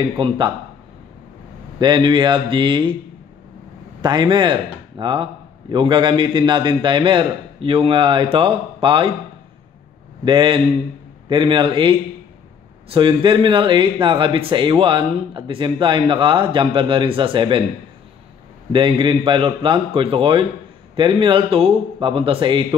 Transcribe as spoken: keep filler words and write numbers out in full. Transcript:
Contact. Then we have the timer. No? Yung gagamitin natin timer, yung uh, ito, five, then terminal eight. So yung terminal eight nakakabit sa A one, at the same time naka-jumper na rin sa seven. Then green pilot plant, coil to coil. Terminal two, papunta sa A two.